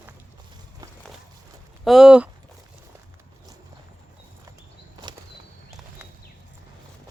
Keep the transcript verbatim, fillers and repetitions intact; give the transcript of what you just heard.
เออ